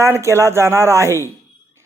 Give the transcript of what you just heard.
केला जाणार आहे.